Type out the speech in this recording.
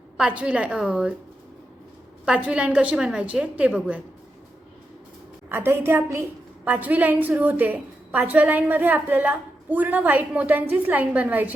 पाचवी लाईन कशी बनवायची आहे ते बघूयात. आता इथे आपली पाचवी लाईन सुरू होते. पाचव्या लाईनमध्ये आपल्याला पूर्ण व्हाईट मोत्यांचीच लाईन बनवायची.